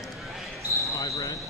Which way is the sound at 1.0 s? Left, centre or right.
Left.